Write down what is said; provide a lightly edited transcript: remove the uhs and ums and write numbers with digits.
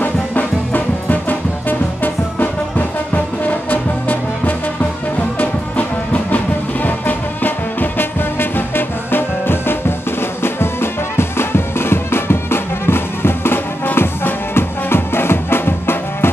(no speech)